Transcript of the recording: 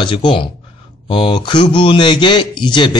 가지고 그분에게 이제.